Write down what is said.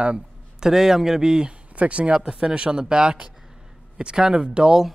Today I'm going to be fixing up the finish on the back. It's kind of dull.